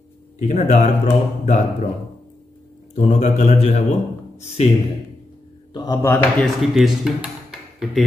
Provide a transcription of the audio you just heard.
ठीक है ना, dark brown dark brown, दोनों का कलर जो है वो सेम है। तो अब बात आती है इसकी टेस्ट की कि।